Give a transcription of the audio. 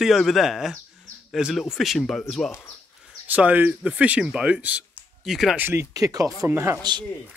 See over there, there's a little fishing boat as well. So the fishing boats, you can actually kick off from the house.